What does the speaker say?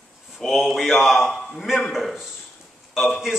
For we are members of his.